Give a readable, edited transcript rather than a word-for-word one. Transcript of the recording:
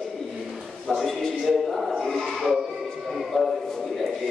Y matyoxin chiwe na, rix kami padre de familia.